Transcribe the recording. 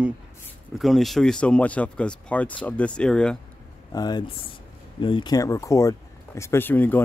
We can only show you so much of because parts of this area, it's, you know, you can't record, especially when you're going.